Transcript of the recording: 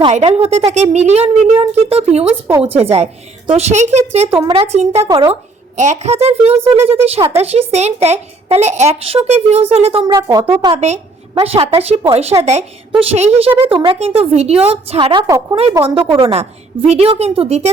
Viral হতে থাকে, million million কিন্তু ভিউজ পৌঁছে যায়। তো সেই ক্ষেত্রে তোমরা চিন্তা করো, 1000 ভিউজ হলে যদি 87 সেন্ট দেয়, তাহলে 100K views হলে তোমরা কত পাবে, বা 87 পয়সা দেয়। তো সেই হিসাবে তোমরা কিন্তু ভিডিও ছাড়া কখনোই বন্ধ করো না, ভিডিও কিন্তু দিতে।